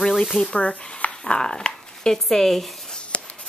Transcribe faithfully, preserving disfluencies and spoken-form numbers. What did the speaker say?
Really Paper. Uh, it's a